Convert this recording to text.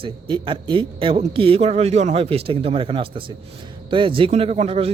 এই আর এই এবং কি এই কন্ট্রাক্টর যদি অন হয়, ফেসটা কিন্তু আমার এখানে আসতেছে। তো যে কোনো একটা কন্ট্রাক্টর।